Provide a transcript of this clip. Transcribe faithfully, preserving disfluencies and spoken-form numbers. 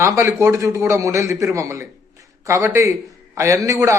Nampally court చుట్టూ కూడా మూడేళ్ళు తిప్పిరు మమ్మల్ని. కాబట్టి అవన్నీ కూడా.